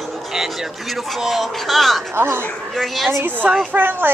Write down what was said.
And they're beautiful. Huh? Oh, you're a handsome and he's boy. So friendly.